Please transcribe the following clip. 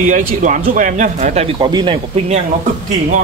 Thì anh chị đoán giúp em nhé. Đấy, tại vì quả pin này của Pineng nó cực kỳ ngon.